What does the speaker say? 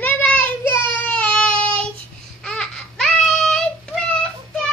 Bye, bye.